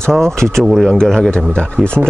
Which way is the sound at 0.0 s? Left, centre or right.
Centre.